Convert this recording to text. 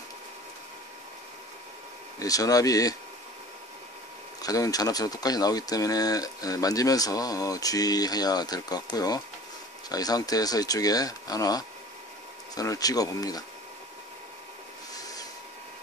전압이 가정 전압처럼 똑같이 나오기 때문에 만지면서 주의해야 될 것 같고요. 자, 이 상태에서 이쪽에 하나 선을 찍어 봅니다.